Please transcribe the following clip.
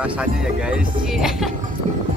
Rasanya ya guys. Iya.